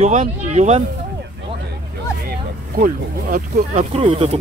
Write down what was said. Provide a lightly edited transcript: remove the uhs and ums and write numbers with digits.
You want? Коль, открой вот эту.